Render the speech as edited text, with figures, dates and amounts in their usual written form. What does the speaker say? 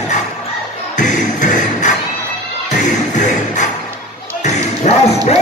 Last.